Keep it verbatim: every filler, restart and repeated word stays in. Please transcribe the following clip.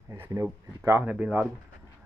Esse pneu de carro, né, bem largo.